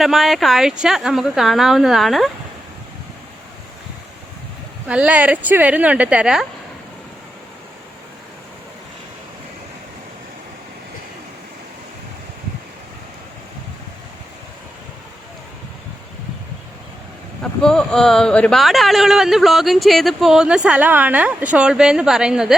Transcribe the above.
മനോഹരമായ കാഴ്ച നമുക്ക് കാണാവുന്നതാണ്. നല്ല ഇരച്ചു വരുന്നുണ്ട് തിര. അപ്പോൾ ഒരുപാട് ആളുകൾ വന്ന് വ്ളോഗിങ് ചെയ്ത് പോകുന്ന സ്ഥലമാണ് ഷോൾബേ എന്ന് പറയുന്നത്.